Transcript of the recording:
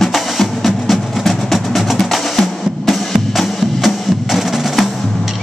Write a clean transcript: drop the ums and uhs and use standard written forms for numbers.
(no speech)